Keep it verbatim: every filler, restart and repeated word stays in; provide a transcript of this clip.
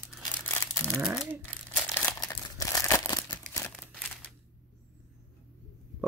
All right.